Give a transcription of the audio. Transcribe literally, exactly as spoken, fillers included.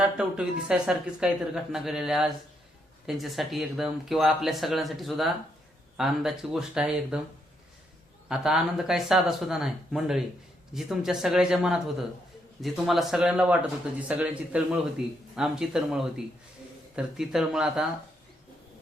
टवटवी दिसायसारखीच काहीतरी घटना घडलेली आहे आज त्यांच्यासाठी एकदम, किंवा आपल्या सगळ्यांसाठी सुद्धा आनंदाची गोष्ट आहे एकदम. आता आनंद काही साधा सुद्धा नाही मंडळी, जी तुमच्या सगळ्याच्या मनात होतं, जी तुम्हाला सगळ्यांना वाटत होतं, जी सगळ्यांची तळमळ होती, आमची तळमळ होती, तर ती तळमळ आता.